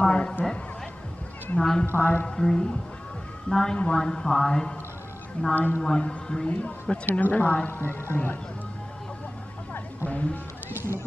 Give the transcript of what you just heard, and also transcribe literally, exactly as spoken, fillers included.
Five six nine five three nine one five nine one three. What's her number? Five six eight.